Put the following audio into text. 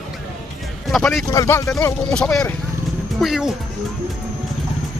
La película, el bar de nuevo, vamos a ver. Uy.